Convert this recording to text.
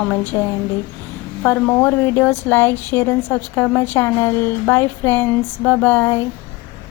Comment చేయండి. For more videos, like, share and subscribe my channel. Bye friends, bye.